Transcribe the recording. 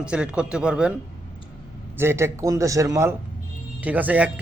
Select করতে পারবেন যে এটা কোন দেশের মাল, ঠিক আছে। 1।